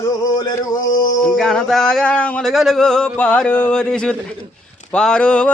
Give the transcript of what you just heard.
ఘనతాగా ములుగలుగు Parvati.